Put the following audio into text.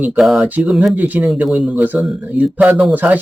그러니까 지금 현재 진행되고 있는 것은 일파동